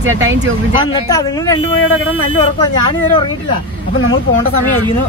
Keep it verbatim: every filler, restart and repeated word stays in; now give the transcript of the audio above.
ചേട്ടായും ചോബിൻ. എന്നിട്ട് അതുങ്ങൾ രണ്ടുപേരുടെ കിടന്ന് നല്ല ഉറക്കമാണ്. ഞാനിതുവരെ ഉറങ്ങിയിട്ടില്ല. അപ്പൊ നമ്മൾ പോകേണ്ട സമയമായിരിക്കുന്നു.